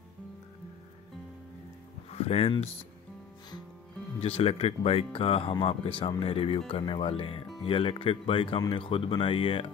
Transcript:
Friends, जिस electric bike का हम आपके सामने रिव्यू करने वाले हैं, ये इलेक्ट्रिक बाइक हमने खुद बनाई है।